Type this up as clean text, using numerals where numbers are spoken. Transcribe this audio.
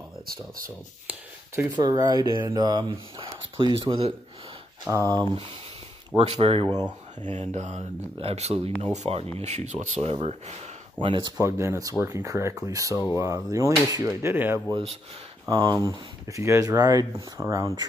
All that stuff. So took it for a ride and I was pleased with it. Works very well, and absolutely no fogging issues whatsoever. When it's plugged in, it's working correctly. So the only issue I did have was if you guys ride around